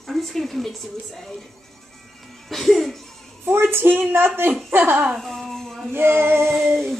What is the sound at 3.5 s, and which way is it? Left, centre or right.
Speech, right.